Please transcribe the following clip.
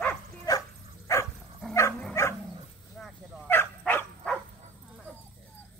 Knock it off.